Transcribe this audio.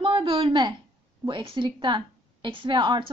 Ve bölme bu eksilikten eksi veya artı.